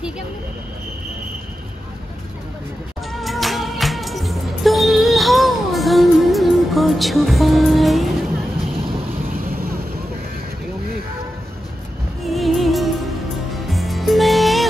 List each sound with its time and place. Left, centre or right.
3.1 s music: centre
9.3 s vehicle: right
12.3 s music: centre